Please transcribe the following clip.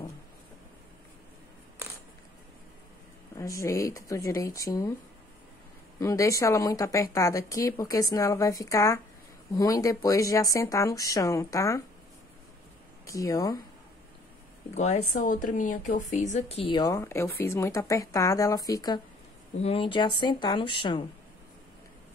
Ajeita tudo direitinho. Não deixa ela muito apertada aqui, porque senão ela vai ficar ruim depois de assentar no chão, tá? Aqui, ó. Igual essa outra minha que eu fiz aqui, ó. Eu fiz muito apertada, ela fica ruim de assentar no chão.